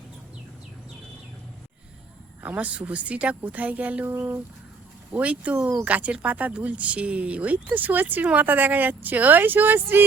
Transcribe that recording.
আমার শুভশ্রীটা কোথায় গেল? ওই তো গাছের পাতা দুলছে, ওই তো শুভশ্রীর মাথা দেখা যাচ্ছে। ওই শুভশ্রী।